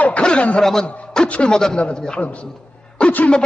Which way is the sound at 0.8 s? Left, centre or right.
Centre.